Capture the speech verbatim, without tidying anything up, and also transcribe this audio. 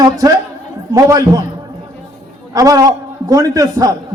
হচ্ছে mobile phone. আবার গণিতের স্যার।